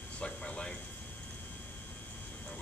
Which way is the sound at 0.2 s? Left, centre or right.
Centre.